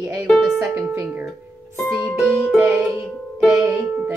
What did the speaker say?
A with the second finger. C, B, A, A,